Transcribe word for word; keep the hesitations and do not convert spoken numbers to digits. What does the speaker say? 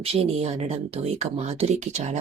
వంశీని అనడంతో ఇక మాధురికి చాలా.